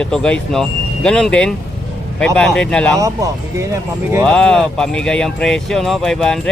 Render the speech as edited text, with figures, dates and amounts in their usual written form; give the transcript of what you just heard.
Ito guys, no. Ganon din. 500 na lang. Opo, bigay na, pamigay na po Wow, pamigay ang presyo, no? 500.